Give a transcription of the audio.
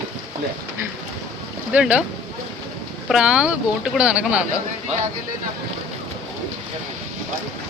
ഇതുണ്ടോ, പ്രാവ് ബോട്ടിൽ കൂടെ നടക്കണുണ്ടോ?